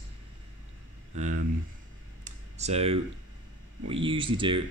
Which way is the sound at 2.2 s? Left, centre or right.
Centre.